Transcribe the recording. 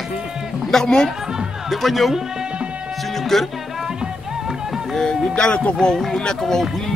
Ndax moom dafa ñëw suñu kër, ñu dalal ko foofu, mu nekk foofu bu ñu.